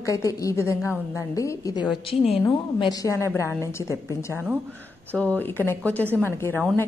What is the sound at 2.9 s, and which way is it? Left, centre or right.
Speech, left.